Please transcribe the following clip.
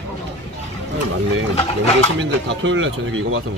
맞네. 영주 시민들 다 토요일날 저녁에 이거 봐서.